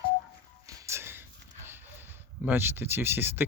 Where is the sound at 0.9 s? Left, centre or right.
Right.